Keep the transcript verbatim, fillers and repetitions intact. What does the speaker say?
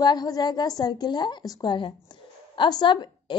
हो जाएगा, सर्किल है, स्क्वायर है। अब सब।